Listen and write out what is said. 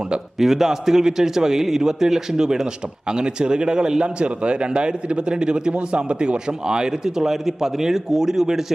വിവിധ ആസ്തികൾ വിറ്റഴിച്ച വകയിൽ 27 ലക്ഷം രൂപയുടെ നഷ്ടം. അങ്ങനെ ചെറുകിടകളെല്ലാം ചേർത്ത് 2022-23 സാമ്പത്തിക വർഷം 1917 കോടി രൂപയുടെ.